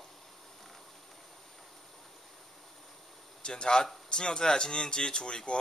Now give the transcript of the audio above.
检查经由这台清净机处理过。